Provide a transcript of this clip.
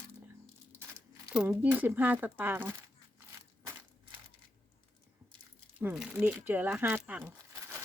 ถุง25 สตางค์ นี่เจอละ5 ตังค์